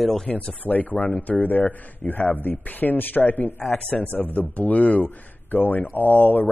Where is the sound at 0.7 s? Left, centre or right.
Left.